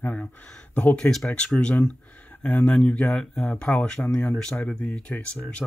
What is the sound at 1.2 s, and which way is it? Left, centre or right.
Speech, centre.